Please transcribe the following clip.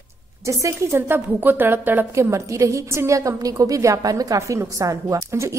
जिससे कि जनता भूखों तड़प तड़प के मरती रही। East India company को भी व्यापार में काफी नुकसान हुआ। जो